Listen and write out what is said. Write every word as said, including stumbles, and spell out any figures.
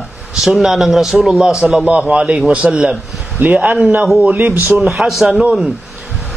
Sunnah ng Rasulullah sallallahu alaihi wasallam. Li'annahu libsun hasanun.